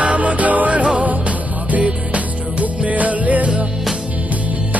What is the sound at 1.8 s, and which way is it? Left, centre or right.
Music, right.